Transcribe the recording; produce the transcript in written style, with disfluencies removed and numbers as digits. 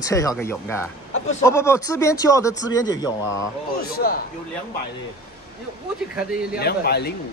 拆下给用的。啊，不是。哦不不，这边交的这边就用啊。不是。有200的。我就看到有205。